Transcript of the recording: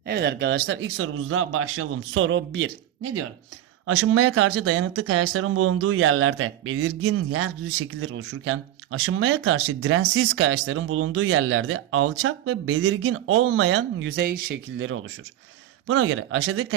Evet arkadaşlar, ilk sorumuzla başlayalım. Soru 1. Ne diyor? Aşınmaya karşı dayanıklı kayaçların bulunduğu yerlerde belirgin yeryüzü şekilleri oluşurken aşınmaya karşı dirençsiz kayaçların bulunduğu yerlerde alçak ve belirgin olmayan yüzey şekilleri oluşur. Buna göre aşağıdaki